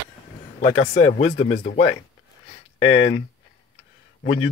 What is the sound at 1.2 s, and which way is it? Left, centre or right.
Speech, left.